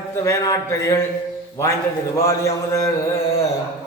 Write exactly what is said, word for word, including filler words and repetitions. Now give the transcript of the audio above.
வேணாட்டடிகள் வாய்ந்த திருவாலி அமுதர்.